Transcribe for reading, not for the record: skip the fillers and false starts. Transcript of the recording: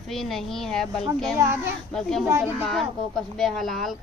नहीं है, बल्कि मुसलमान को कस्ब हलाल।